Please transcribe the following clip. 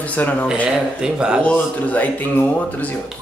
Professora não. É, tem vários. Outros, aí tem outros e outros.